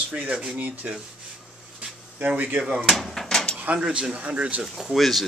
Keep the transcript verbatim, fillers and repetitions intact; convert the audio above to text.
That we need to, then we give them hundreds and hundreds of quizzes.